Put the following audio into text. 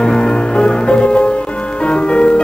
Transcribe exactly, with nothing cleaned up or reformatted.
(no speech)